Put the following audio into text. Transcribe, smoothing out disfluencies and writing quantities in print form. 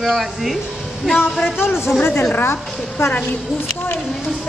Veo así. No, pero todos los hombres del rap, para mi gusto, el menos